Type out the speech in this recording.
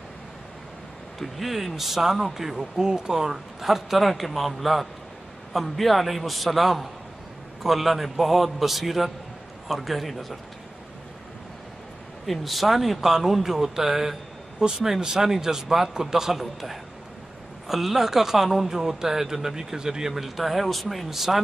तो ये इंसानों के हुकूक़ और हर तरह के मामलात अम्बिया अलैहिस्सलाम को अल्लाह ने बहुत बसीरत और गहरी नज़र दी। इंसानी कानून जो होता है उसमें इंसानी जज्बात को दखल होता है। अल्लाह का कानून जो होता है, जो नबी के ज़रिए मिलता है, उसमें इंसान।